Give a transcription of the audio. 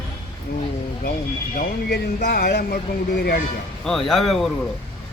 ಇವು ದಾವಣಗೆರೆಯಿಂದ ಹಳೆ ಮಲ್ಪಂಗುಡಿಗೆರೆ 2 ಸರ್. ಹಾಂ, ಯಾವ್ಯಾವ ಊರುಗಳು?